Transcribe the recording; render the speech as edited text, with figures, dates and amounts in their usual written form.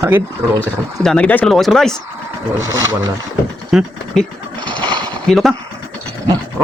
Gid. Dyan na gid, guys, kaluluoy ko, guys. Gilot na.